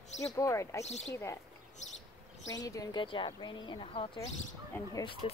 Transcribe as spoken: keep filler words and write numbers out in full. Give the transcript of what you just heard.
You're bored. I can see that. Rainy doing a good job. Rainy in a halter. And here's the